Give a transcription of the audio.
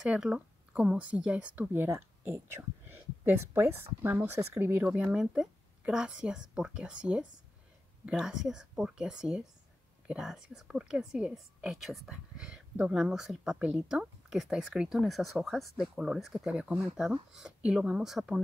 Hacerlo como si ya estuviera hecho. Después vamos a escribir obviamente gracias porque así es, gracias porque así es, gracias porque así es. Hecho está. Doblamos el papelito que está escrito en esas hojas de colores que te había comentado y lo vamos a poner.